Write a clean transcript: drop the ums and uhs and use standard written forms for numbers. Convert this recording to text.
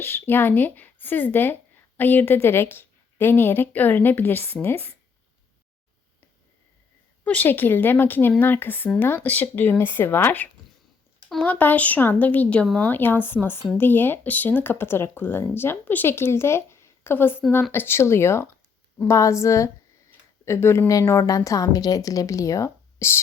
Yani siz de ayırt ederek, deneyerek öğrenebilirsiniz. Bu şekilde makinemin arkasından ışık düğmesi var. Ama ben şu anda videomu yansımasın diye ışığını kapatarak kullanacağım. Bu şekilde kafasından açılıyor. Bazı bölümlerin oradan tamir edilebiliyor.